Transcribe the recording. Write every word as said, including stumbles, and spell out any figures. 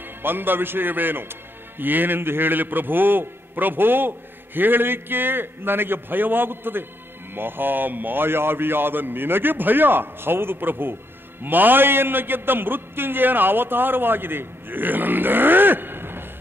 ಬಂದ ವಿಷಯವೇನು? ಏನೆಂದು ಹೇಳಲಿ ಪ್ರಭು? ಪ್ರಭು, ಹೇಳಲಿಕ್ಕೆ ನನಗೆ ಭಯವಾಗುತ್ತದೆ. ಮಹಾಮಾಯಾವಿಯಾದ ನಿನಗೆ ಭಯ? ಹೌದು ಪ್ರಭು, ಮಾಯೆಯನ್ನು ಗೆದ್ದ ಮೃತ್ಯುಂಜಯನ ಅವತಾರವಾಗಿದೆ. ಏನಂದೆ?